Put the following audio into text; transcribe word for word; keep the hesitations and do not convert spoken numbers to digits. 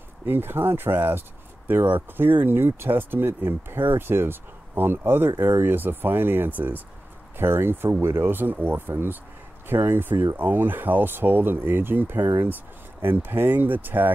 In contrast, there are clear New Testament imperatives on other areas of finances, caring for widows and orphans, caring for your own household and aging parents, and paying the tax.